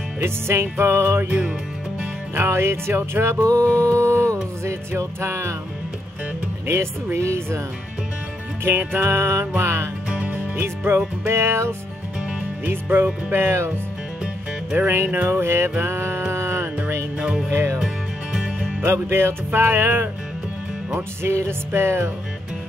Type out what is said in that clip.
But it's the same for you. No, it's your troubles, it's your time, and it's the reason you can't unwind. These broken bells, these broken bells, there ain't no heaven, there ain't no hell. But we built a fire, won't you see the spell?